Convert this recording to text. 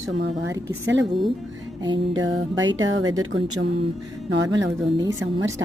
So మా వారికి సెలవు అండ్ బయట వెదర్ కొంచెం నార్మల్ అవుతుంది, సమ్మర్.